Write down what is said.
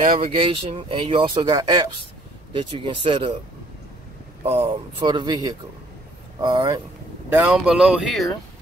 Navigation, and you also got apps that you can set up for the vehicle. All right, down below here,